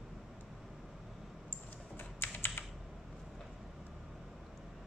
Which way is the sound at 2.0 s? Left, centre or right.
Left.